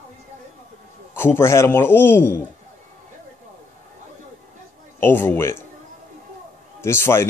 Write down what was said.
Cooper had him on. Ooh! Over with. This fight.